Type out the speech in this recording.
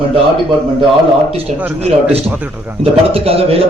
Art department, all artist and junior artist, இந்த படத்துக்காக வேலை.